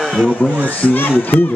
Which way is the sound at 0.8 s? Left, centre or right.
Left.